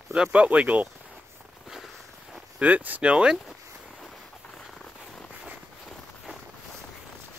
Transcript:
That butt wiggle. Is it snowing?